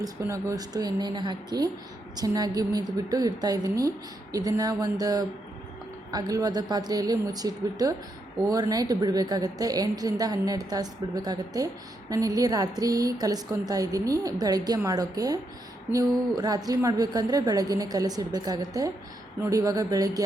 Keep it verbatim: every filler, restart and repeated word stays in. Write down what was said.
Spoon ಆಗುವಷ್ಟು ಎಣ್ಣೆನ ಹಾಕಿ ಚೆನ್ನಾಗಿ ಮಿದ್ಬಿಟ್ಟು ಇಡ್ತಾಯಿದ್ದೀನಿ. ಇದನ್ನು ಒಂದು ಅಗಲವಾದ ಪಾತ್ರೆಯಲ್ಲಿ ಮುಚ್ಚಿಟ್ಬಿಟ್ಟು ಓವರ್ ನೈಟ್ ಬಿಡಬೇಕಾಗತ್ತೆ. ಎಂಟರಿಂದ ಹನ್ನೆರಡು ತಾಸು ಬಿಡಬೇಕಾಗತ್ತೆ. ನಾನಿಲ್ಲಿ ರಾತ್ರಿ ಕಲಸ್ಕೊತಾ ಇದ್ದೀನಿ ಬೆಳಗ್ಗೆ ಮಾಡೋಕ್ಕೆ. ನೀವು ರಾತ್ರಿ ಮಾಡಬೇಕಂದ್ರೆ ಬೆಳಗ್ಗೆನೇ ಕಲಸಿಡಬೇಕಾಗತ್ತೆ. ನೋಡಿ, ಇವಾಗ ಬೆಳಗ್ಗೆ.